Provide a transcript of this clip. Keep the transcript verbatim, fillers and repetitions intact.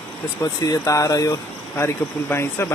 त्यसपछि यता आएर यो पारीको पुल बाँकी छ।